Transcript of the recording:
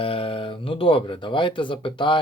Ну добре, давайте запитаємо.